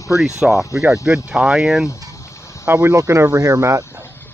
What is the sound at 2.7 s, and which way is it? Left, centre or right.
Speech, right.